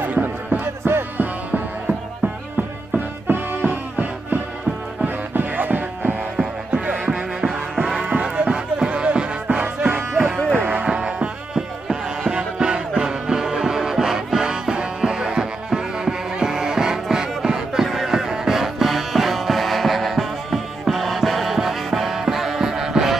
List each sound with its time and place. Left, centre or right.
0.0 s music: right
0.8 s music: right
3.3 s music: right
6.3 s music: centre
10.5 s music: right
10.8 s music: centre